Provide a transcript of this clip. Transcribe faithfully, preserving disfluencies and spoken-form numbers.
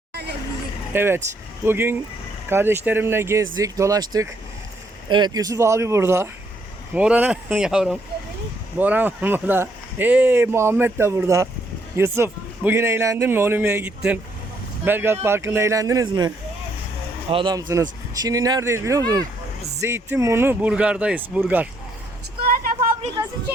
Evet, bugün kardeşlerimle gezdik, dolaştık. Evet, Yusuf abi burada. Morana yavrum. Boran burada. Hey, Muhammed de burada. Yusuf, bugün eğlendin mi? Olimpiyaya gittin. Belgrad Parkı'nda eğlendiniz mi? Adamsınız. Şimdi neredeyiz biliyor musunuz? Zeytinburnu Burgar'dayız. Burgar. Çikolata fabrikası.